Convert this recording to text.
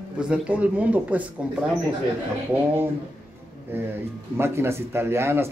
Pues de todo el mundo, pues compramos de Japón, máquinas italianas.